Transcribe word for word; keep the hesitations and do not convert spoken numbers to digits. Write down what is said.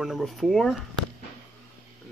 Number four.